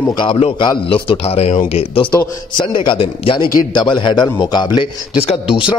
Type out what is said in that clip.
मुकाबलों का लुत्फ उठा रहे होंगे। दोस्तों, संडे का दिन यानी कि डबल हेडर मुकाबले, जिसका दूसरा